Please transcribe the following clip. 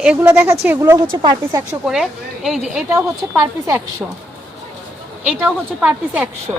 এগুলো দেখাচ্ছি, এগুলো হচ্ছে পার পিস 100 করে। এই যে এটাও হচ্ছে পার পিস 100, এটাও হচ্ছে পার পিস 100।